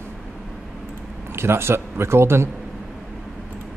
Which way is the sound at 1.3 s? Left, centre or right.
Right.